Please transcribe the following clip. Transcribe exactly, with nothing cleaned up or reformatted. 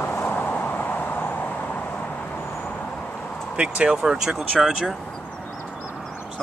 Pigtail for a trickle charger.